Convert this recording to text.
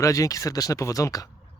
Dzięki serdeczne, powodzonka.